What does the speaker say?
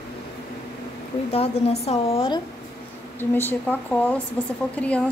Cuidado nessa hora de mexer com a cola. Se você for criança,